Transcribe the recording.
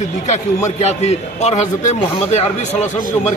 Siddiqa की उम्र क्या थी और हज़रत मोहम्मद अरबी सल्लल्लाहु अलैहि वसल्लम की उम्र।